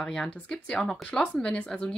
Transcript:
Variante. Es gibt sie auch noch geschlossen, wenn ihr es also